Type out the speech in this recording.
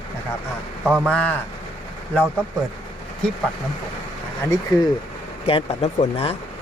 นะครับต่อมา เราต้องเปิดที่ปัดน้ำฝนอันนี้คือแกนปัดน้ำฝนนะ